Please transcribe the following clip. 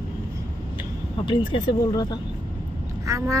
और प्रिंस कैसे बोल रहा था?